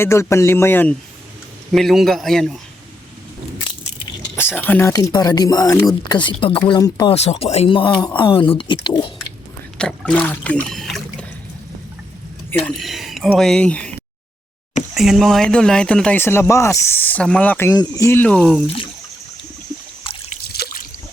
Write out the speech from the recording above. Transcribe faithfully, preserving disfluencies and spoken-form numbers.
Idol, panlima yan. May lungga, ayan oh. Pasakan natin para di maanod kasi pag walang pasok ay maaanod ito. Trap natin. Yan. Okay. Ayan mga idol, ito na tayo sa labas, sa malaking ilog.